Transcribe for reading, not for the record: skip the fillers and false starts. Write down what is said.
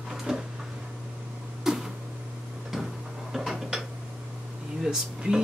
USB.